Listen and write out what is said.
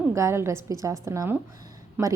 గారెల recipe చేస్తున్నాము. మరి.